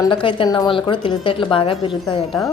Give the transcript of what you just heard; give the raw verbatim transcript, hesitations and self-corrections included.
దొండకాయ తినడం వల్ల కూడా తెలివితేటలు బాగా పెరుగుతాయట.